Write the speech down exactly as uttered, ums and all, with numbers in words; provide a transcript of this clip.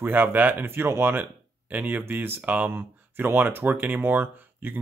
We have that, and if you don't want it, any of these, um, if you don't want it to work anymore, you can